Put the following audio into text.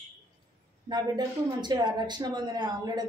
నా బిడ్డకు మంచిగా రక్షణ పొందిన ఆల్రెడీ.